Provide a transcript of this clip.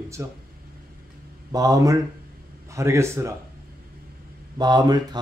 있죠. 마음을 바르게 쓰라. 마음을